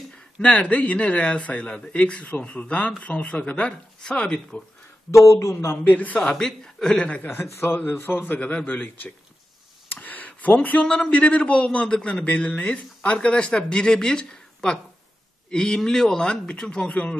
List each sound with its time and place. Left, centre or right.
0.4 s a man's voice: left
4.2 s a man's voice: centre
5.3 s a man's voice: left
5.9 s a man's voice: left
6.2 s a man's voice: centre
7.6 s speech: left
9.8 s a sound: left
11.1 s a man's voice: left